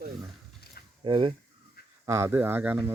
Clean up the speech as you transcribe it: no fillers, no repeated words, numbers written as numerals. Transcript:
ഏത്? ആ, അത് ആ കാണുന്നത്.